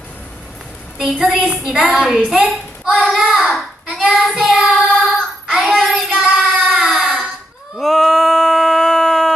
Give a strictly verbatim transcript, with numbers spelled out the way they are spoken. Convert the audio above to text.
네, 인사드리겠습니다. 둘, 셋. One Love! 안녕하세요. 아이돌입니다. 와!